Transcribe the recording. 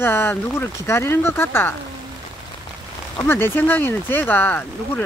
누구를 기다리는 것 같다. 엄마, 내 생각에는 쟤가 누구를.